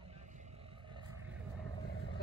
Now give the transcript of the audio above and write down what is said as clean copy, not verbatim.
(no speech)